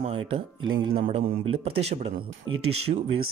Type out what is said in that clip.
ആയിട്ട് ഇല്ലെങ്കിൽ നമ്മുടെ മുമ്പിൽ പ്രത്യക്ഷപ്പെടുന്നത്. ഈ ടിഷ്യൂ.